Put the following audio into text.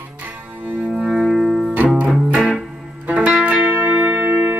(no speech)